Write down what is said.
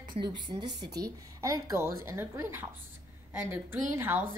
Loose in the city and it goes in a greenhouse. And the greenhouse.